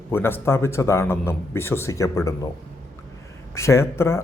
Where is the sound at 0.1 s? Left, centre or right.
Centre.